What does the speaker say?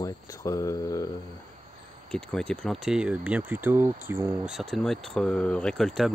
Qui ont été plantés bien plus tôt, qui vont certainement être récoltables.